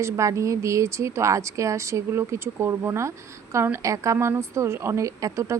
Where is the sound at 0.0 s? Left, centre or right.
Right.